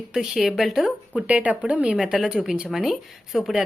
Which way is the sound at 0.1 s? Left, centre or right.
Centre.